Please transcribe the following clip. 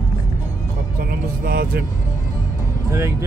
Kaptanımız Nazım. Nereye gidiyor?